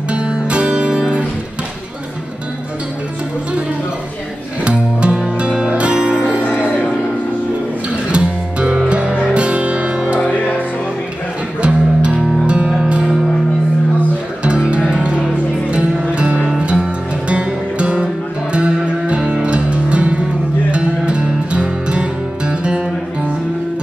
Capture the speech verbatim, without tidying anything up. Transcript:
(no speech)